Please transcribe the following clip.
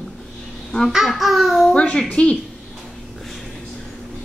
Okay. Uh-oh. Where's your teeth?